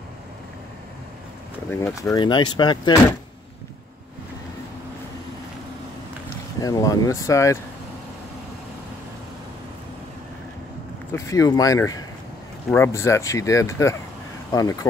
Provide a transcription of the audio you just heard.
Everything looks very nice back there. And along this side, a few minor rubs that she did on the